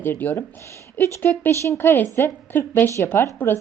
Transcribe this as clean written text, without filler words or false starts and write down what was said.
Diyorum. 3 kök 5'in karesi 45 yapar. Burası.